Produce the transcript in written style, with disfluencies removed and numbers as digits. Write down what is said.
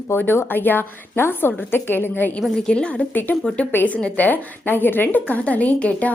போதும் ஐயா, நான் சொல்றத கேளுங்க. இவங்க எல்லாரும் திட்டம் போட்டு பேசினத நான் என் ரெண்டு காதாலையும் கேட்டேன்.